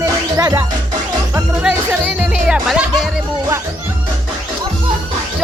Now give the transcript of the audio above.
Ini dada. Patronizer ini niya. Balik diri buwa.